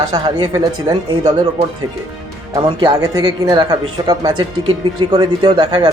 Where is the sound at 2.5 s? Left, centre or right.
Centre.